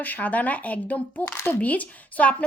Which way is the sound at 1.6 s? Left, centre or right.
Centre.